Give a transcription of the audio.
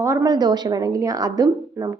Normal dosa വേണമെങ്കിൽ അതും നമുക്ക്.